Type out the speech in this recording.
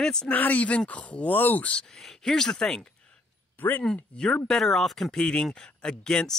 It's not even close. Here's the thing. Britain, you're better off competing against